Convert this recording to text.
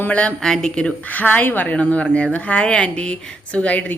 കോമളം ആൻറ്റിക്കൊരു hi പറയണമെന്ന് പറഞ്ഞായിരുന്നു. Hi aunty, സുഖമായിട്ടിരിക്കുന്നു.